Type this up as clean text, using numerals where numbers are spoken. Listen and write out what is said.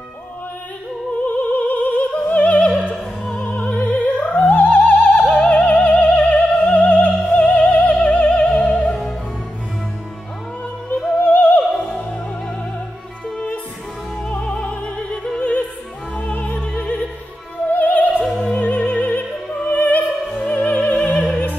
I know that my and the worms destroy this body, yet in my flesh.